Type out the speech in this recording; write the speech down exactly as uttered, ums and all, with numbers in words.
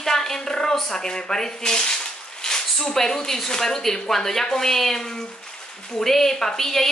En rosa, que me parece súper útil, súper útil cuando ya comen puré, papilla y